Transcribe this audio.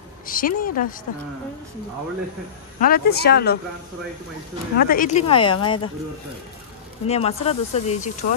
གཞི་ནས་ར་ཤི་ད། ང་ལ་ཏིས་བཞག་ལོ། ང་ད་ཨིད་ལི་ང་ཡ་ང་ཡ་ད། ཡིན་ནའི་མ་ས་ལ་དོ་ས་དེ་ཅིག་བྲོ་བ།